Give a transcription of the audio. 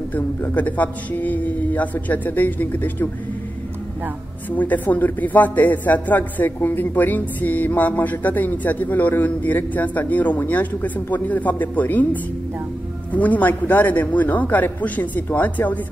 Întâmplă, că de fapt și asociația de aici, din câte știu, Da. Sunt multe fonduri private, se atrag, se conving părinții, majoritatea inițiativelor în direcția asta din România știu că sunt pornite de fapt de părinți, Da. Unii mai cu dare de mână, care puși în situație au zis: